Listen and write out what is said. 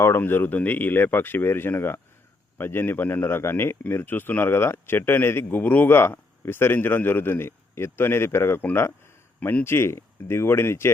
రావడం జరుగుతుంది. ఈ లేపాక్షి వేరుశనగ 1812 రకాన్ని మీరు చూస్తున్నారు కదా, చెట్టు అనేది గుబురుగా విస్తరించడం జరుగుతుంది. ఎత్తు అనేది పెరగకుండా మంచి దిగుబడినిచ్చే.